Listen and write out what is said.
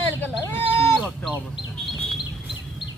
গেল। কি একটা অবস্থা।